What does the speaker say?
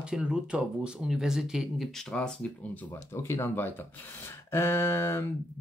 Luther, wo es Universitäten gibt, Straßen gibt und so weiter. Okay, dann weiter.